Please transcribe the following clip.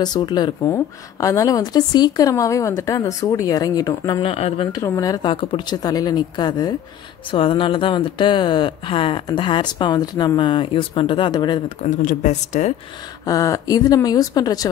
சூட்டில் இருக்கும். அதனால் வந்துட்டு சீக்கிரமாகவே வந்துட்டு அந்த சூடு இறங்கிடும். நம்மள அது வந்துட்டு ரொம்ப நேரம் தாக்கு பிடிச்சி தலையில் நிற்காது. ஸோ அதனால தான் வந்துட்டு அந்த ஹேர் ஸ்பா வந்துட்டு நம்ம யூஸ் பண்ணுறது அதை விட இது வந்து கொஞ்சம் பெஸ்ட்டு. இது நம்ம யூஸ் பண்ணுறச்ச.